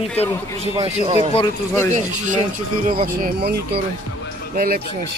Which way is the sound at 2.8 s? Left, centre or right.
Right.